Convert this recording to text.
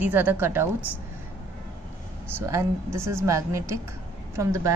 These are the cutouts. So, and this is magnetic from the back.